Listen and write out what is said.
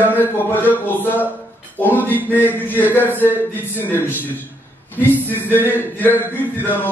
Kıyamet kopacak olsa onu dikmeye gücü yeterse diksin demiştir. Biz sizleri birer gül fidanı